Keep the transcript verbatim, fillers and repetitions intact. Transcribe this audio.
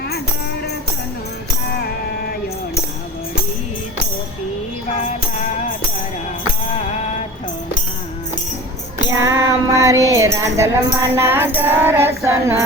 દર્શન થાય, નાવડી સોંપી વાલા તારા હાથ મારે. ત્યાં મારે રાંદલમાના દર્શન.